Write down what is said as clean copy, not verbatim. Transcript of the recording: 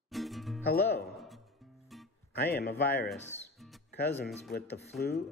Hello, I am a virus, cousins with the flu.